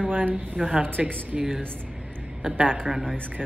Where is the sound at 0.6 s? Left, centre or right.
Right.